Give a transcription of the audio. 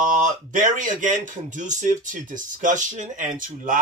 Very, again, conducive to discussion and to